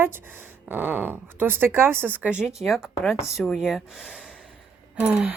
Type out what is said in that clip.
Хто стикався, скажіть, як працює.